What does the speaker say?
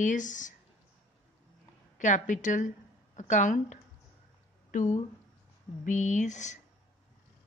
A's capital account to B's.